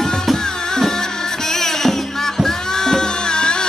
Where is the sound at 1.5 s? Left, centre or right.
Centre.